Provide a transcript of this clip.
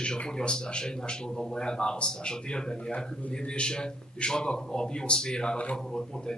És a fogyasztás egymástól való elválasztása, térbeli elkülönítése, és annak a bioszférára gyakorolt potenciál.